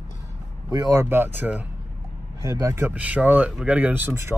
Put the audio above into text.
We are about to head back up to Charlotte. We got to go to some